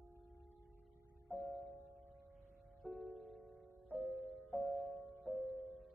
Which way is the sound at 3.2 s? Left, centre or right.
Centre.